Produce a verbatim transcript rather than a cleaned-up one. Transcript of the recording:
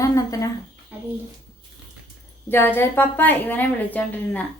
എന്നത്തിനാ? ജോജോ പപ്പ ഇവനെ വിളിച്ചോണ്ടിരുന്ന.